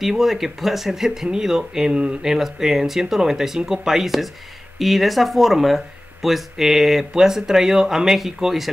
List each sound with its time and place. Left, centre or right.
0.0 s speech: centre
2.3 s speech: centre